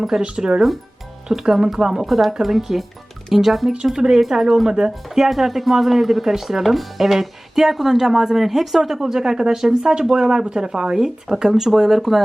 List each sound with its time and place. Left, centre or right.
0.2 s a woman's voice: right
1.3 s speech: centre
5.0 s a woman's voice: centre